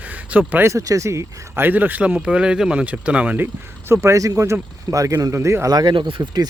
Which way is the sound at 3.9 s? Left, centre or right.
Right.